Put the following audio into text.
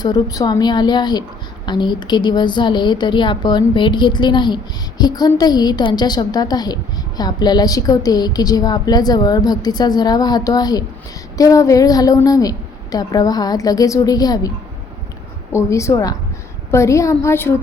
स्वरूप स्वामी आले आहेत आणि इतके दिवस झाले तरी आपण भेट घेतली नाही, ही खंतही त्यांच्या शब्दात आहे. हे आपल्याला शिकवते की जेव्हा आपल्याजवळ भक्तीचा झरा वाहतो आहे तेव्हा वेळ घालवू नये, त्या प्रवाहात लगेच उडी घ्यावी. ओवी 16. परी आम्हा श्रुत.